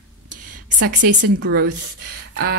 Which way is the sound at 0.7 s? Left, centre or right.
Right.